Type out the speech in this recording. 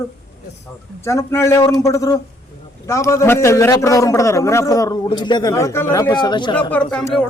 ಚನ್ನಪನಹಳ್ಳಿ ಅವ್ರನ್ನ ಬಡಿದ್ರು. ಡಾಬಾದಲ್ಲಿ ಮತ್ತೆ ವೀರಾಪುರದವ್ರನ್ನ ಬಡದಾರ. ವೀರಾಪುರದವ್ರನ್ನ ಹುಡುಗ ಇಲ್ಲೇ ಅದಾನ, ಗ್ರಾಮ ಸದಸ್ಯ. ಫ್ಯಾಮಿಲಿ.